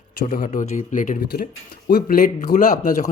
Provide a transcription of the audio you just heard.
ছোটোখাটো যে প্লেটের ভিতরে, ওই প্লেটগুলো আপনার যখন।